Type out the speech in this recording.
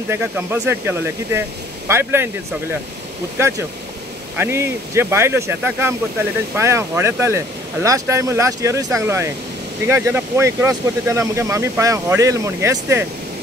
ताका कंपल्सेट केलोले कितें पायपलायन दिल सगल्या उदकाच्यो. आनी जे बायलो शेतां काम करताले तेंच्या पांयां होडेताले. Last time last इयरूय सांगलो हांवें, थिंगा जेन्ना पोंय क्रॉस करता तेन्ना मुगे मामी पांयां होडेल म्हूण हेच ते.